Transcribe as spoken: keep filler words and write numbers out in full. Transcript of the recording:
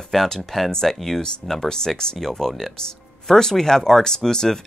Fountain pens that use number six JoWo nibs. First, we have our exclusive